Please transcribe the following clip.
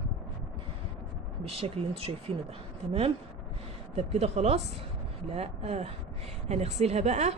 بالشكل اللي انتوا شايفينه ده. تمام. طب كده خلاص؟ لا، هنغسلها بقى.